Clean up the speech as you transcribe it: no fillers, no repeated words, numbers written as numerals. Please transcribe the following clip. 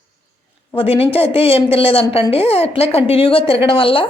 ఉదయం నుంచి అయితే ఏం తినలేదంటండి. అట్లే కంటిన్యూగా తిరగడం వల్ల.